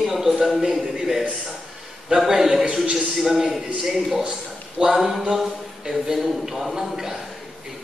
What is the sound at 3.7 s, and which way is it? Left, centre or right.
A man's voice, centre.